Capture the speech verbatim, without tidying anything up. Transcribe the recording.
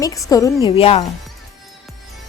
Mix करून घेऊया.